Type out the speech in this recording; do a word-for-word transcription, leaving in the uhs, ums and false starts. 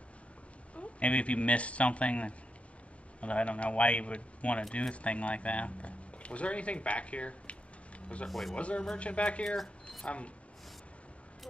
Maybe if you missed something, although I don't know why you would want to do a thing like that. But. Was there anything back here? Was there? Wait, was there a merchant back here? I'm.